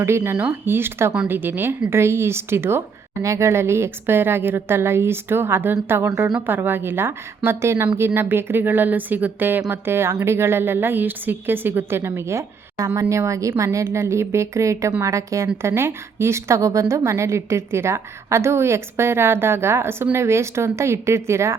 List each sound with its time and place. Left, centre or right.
0.0 s a woman's voice: right